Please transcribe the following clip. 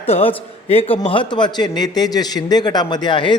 त्यातच एक महत्त्वाचे नेते जे शिंदे गटामध्ये आहेत.